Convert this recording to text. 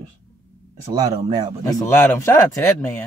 It's a lot of them now, but that's a lot of them. Shout out to that man.